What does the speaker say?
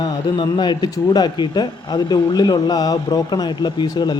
അത് നന്നായിട്ട് ചൂടാക്കിയിട്ട് അതിന്റെ ഉള്ളിലുള്ള ആ ബ്രോക്കൺ ആയിട്ടുള്ള പീസുകളെല്ലാം.